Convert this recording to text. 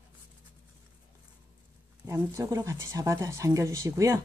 양쪽으로 같이 잡아 당겨 주시고요.